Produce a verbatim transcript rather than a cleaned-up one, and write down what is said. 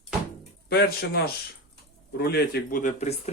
Перший наш рулетик буде пристріляний.